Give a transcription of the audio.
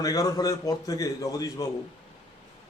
11 সালের পর থেকে জগদীশবাবু।